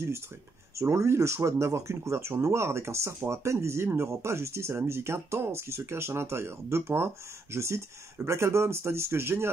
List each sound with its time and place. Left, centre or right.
0.7 s speech: right